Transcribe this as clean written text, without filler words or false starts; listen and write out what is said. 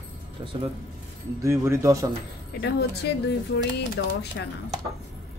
এটা হলো 2 ভরি 10 আনা। এটা হচ্ছে 2 ভরি 10 আনা।